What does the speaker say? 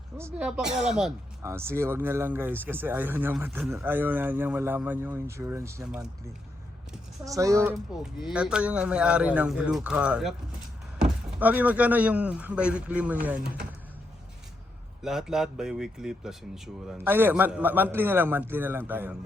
Ano pinapakialaman? Ah, sige, wag na lang guys kasi ayaw na niyang malaman yung insurance niya monthly. Sa'yo, Yung pogi. Ito yung may-ari ng blue car. Yep. Papi, magkano yung bi-weekly mo yan? Lahat-lahat bi-weekly plus insurance. Ay, hindi, monthly na lang tayo.